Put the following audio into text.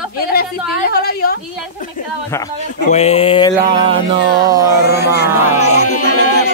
Irresistible solo yo. Y él se me quedaba haciendo. Fue la Norma.